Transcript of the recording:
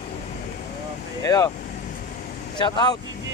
Hello. Shout out.